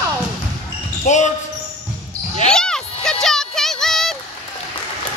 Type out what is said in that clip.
Boards. Yes! Good job, Caitlin!